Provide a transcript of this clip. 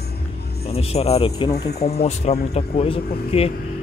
Então nesse horário aqui não tem como mostrar muita coisa porque